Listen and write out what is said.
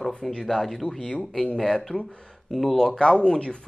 Profundidade do rio em metro no local onde